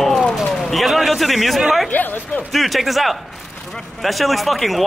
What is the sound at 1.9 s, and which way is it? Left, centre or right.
Speech, left.